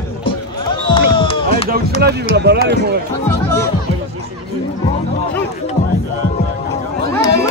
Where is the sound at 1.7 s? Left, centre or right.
Right.